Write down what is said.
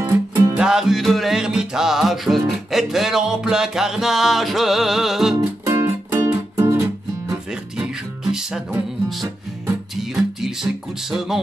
La rue de l'Ermitage est-elle en plein carnage? Le vertige qui s'annonce tire-t-il ses coups de semonce?